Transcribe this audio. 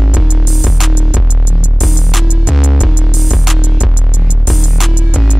(no speech)